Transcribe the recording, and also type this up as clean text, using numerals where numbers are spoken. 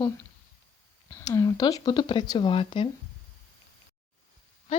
Тож буду працювати. У